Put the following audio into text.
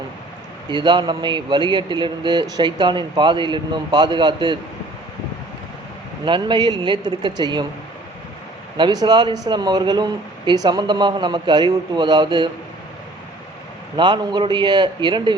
இதுதான் நம்மை வழிகேட்டிலிருந்து ஷைத்தானின் பாதையிலிருந்தும் பாதுகாத்து நன்மையில் நிலைத்திருக்கச் செய்யும். நபி ஸல்லல்லாஹு அலைஹி வஸல்லம் அவர்களும் இது சம்பந்தமாக நமக்கு அறிவுறுத்துவதாவது, நான் உங்களுடைய இரண்டு